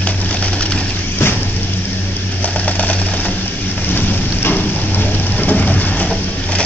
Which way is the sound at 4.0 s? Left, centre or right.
Left.